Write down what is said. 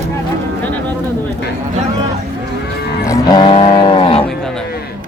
এখানে।